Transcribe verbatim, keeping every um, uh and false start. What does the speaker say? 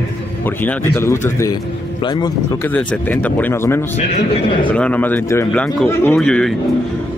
Original, ¿qué tal les gusta este Plymouth? Creo que es del setenta por ahí más o menos. Pero nada más del interior en blanco. Uy, uy, uy.